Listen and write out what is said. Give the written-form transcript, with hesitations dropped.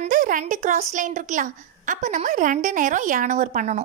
வந்து ரெண்டு cross line இருக்குல்ல, அப்போ நம்ம ரெண்டு நேரம் யார்ன் ஓவர் பண்ணணும்.